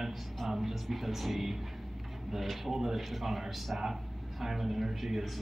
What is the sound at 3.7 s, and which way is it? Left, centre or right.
A man's voice, centre.